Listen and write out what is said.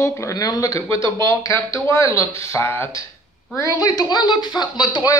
Now look at with the ball cap. Do I look fat? Really? Do I look fat? Do I